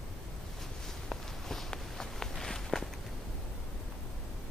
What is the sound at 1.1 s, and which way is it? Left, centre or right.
Walk, centre.